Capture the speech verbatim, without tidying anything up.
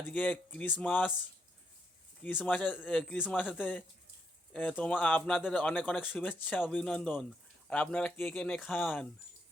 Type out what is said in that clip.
আজকে ক্রিসমাস, ক্রিসমাসে ক্রিসমাসেতে তোমা আপনাদের অনেক অনেক শুভেচ্ছা, অভিনন্দন। আর আপনারা কেক এনে খান।